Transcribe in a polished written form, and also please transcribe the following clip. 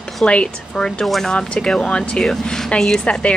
plate for a doorknob to go onto. And I used that there.